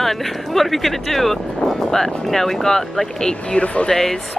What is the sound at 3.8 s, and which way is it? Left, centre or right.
Speech, centre.